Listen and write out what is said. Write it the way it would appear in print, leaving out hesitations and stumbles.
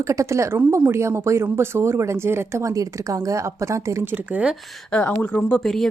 கட்டத்தில் ரொம்ப முடியாமல் போய் ரொம்ப சோர்வடைஞ்சு ரத்த வாந்தி எடுத்திருக்காங்க. அப்போ தான் தெரிஞ்சிருக்கு அவங்களுக்கு ரொம்ப பெரிய